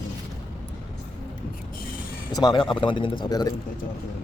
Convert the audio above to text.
Yung sa makina, abot naman din yun doon sa kabila natin.